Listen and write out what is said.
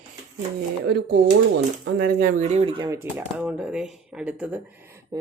ഒരു കോള് വന്നു, അന്നേരം ഞാൻ വീഡിയോ പിടിക്കാൻ പറ്റിയില്ല. അതുകൊണ്ട് അതേ അടുത്തത്.